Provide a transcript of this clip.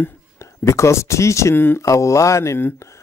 Because teaching and learning.